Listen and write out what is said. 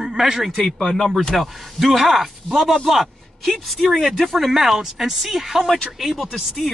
Measuring tape numbers now. Do half, blah, blah, blah. Keep steering at different amounts and see how much you're able to steer.